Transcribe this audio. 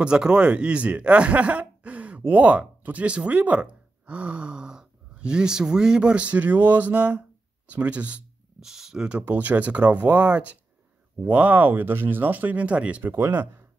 Закрою, easy. О, тут есть выбор. Есть выбор, серьезно? Смотрите, это получается кровать. Вау, я даже не знал, что инвентарь есть, прикольно.